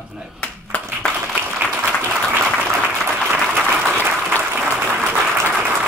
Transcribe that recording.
ናትና እዩ።